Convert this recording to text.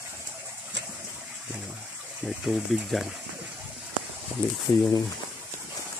May tubig dyan. Ito yung